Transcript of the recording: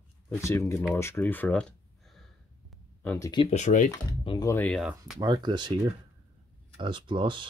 Let's see if we can get another screw for that. And to keep us right, I'm going to mark this here as plus.